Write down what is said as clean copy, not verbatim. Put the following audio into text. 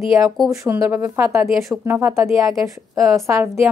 দিয়া খুব সুন্দরভাবে পাতা দিয়ে, শুকনো পাতা দিয়ে আগে সার্ফ দিয়ে।